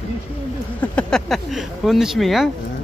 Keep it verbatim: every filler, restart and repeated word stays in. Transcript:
O'n uch ming, ha?